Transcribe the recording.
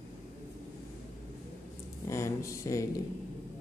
And Shelley.